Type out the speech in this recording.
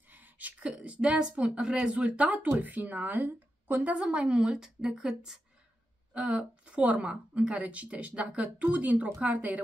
Și de-aia spun, rezultatul final contează mai mult decât forma în care citești. Dacă tu dintr-o carte ai